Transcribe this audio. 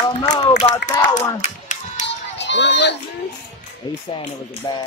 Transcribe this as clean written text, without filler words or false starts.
Don't know about that one. What was this? He's saying it was a bad.